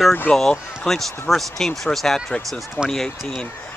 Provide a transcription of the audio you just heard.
Third goal, clinched the team's first hat trick since 2018.